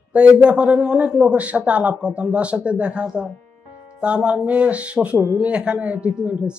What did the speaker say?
তো এই ব্যাপারে আমি অনেক লোকের সাথে আলাপ করতাম, যার সাথে দেখা হতো। তা আমার মেয়ের শ্বশুর উনি এখানে ট্রিটমেন্ট হয়েছে।